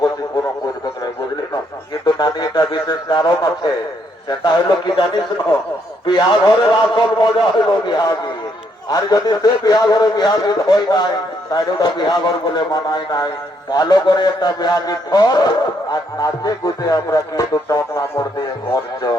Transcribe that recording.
কোনো করবে না, বুঝলি না? কিন্তু নানি, একটা বিশেষ কারণ আছে, সেটা হলো কি জানিস না? বিহা ঘরের আসল মজা হলো বিহা গীত। আর যদি সে বিহা ঘরে বিহা গীত হয় নাই, তাহলে ওটা বিহা ঘর বলে মানায় নাই। ভালো করে একটা বিহা গীত ধর, আর নাচে গুতে আমরা কিন্তু টক কাপড় দিয়ে ঘর।